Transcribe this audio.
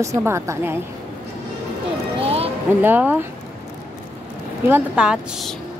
Nga bata niya ay. Hello? You want to touch?